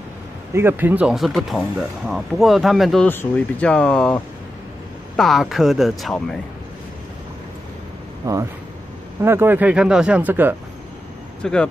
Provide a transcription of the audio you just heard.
一个品种是不同的哈，不过它们都是属于比较大颗的草莓啊。那各位可以看到，像这个。